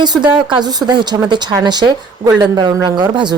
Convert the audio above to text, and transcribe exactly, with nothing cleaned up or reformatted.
हे सुद्धा काजू सुद्धा ह्याच्यामध्ये छान असे गोल्डन ब्राऊन रंगावर भाजून.